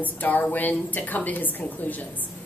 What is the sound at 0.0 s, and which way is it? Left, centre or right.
A woman's voice, left.